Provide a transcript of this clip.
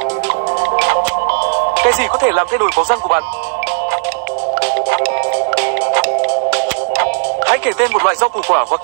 Cái gì có thể làm thay đổi màu răng của bạn? Hãy kể tên một loại rau củ quả hoặc.